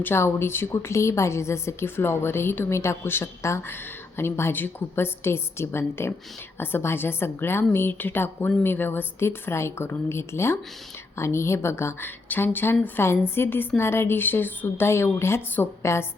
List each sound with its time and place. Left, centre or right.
0.0 s a woman's voice: left